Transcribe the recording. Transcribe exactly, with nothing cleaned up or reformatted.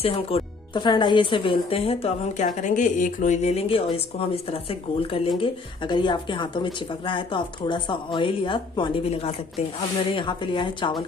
इसे हम तो फ्रेंड आइए इसे बेलते हैं। तो अब हम क्या करेंगे, एक लोई ले लेंगे और इसको हम इस तरह से गोल कर लेंगे। अगर ये आपके हाथों में चिपक रहा है तो आप थोड़ा सा ऑयल या पानी भी लगा सकते हैं। अब मैंने यहाँ पे लिया है चावल।